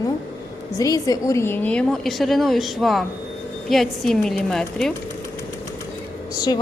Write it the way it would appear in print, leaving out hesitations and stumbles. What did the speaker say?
Зрізи урівнюємо і шириною шва 5-7 мм.